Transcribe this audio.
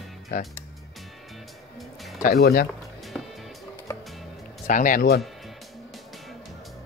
Đây. Chạy luôn nhá. Sáng đèn luôn.